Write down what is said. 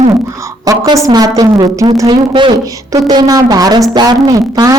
અકસ્માતે મૃત્યુ થયું હોય તો તેના વારસદારને 5.